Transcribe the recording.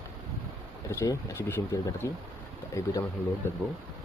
এটা হচ্ছে 120 ampere battery. এই ব্যাটারি আমরা এখন লোড দেখবো।